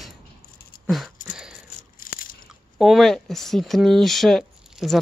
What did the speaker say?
Ove sitniše za.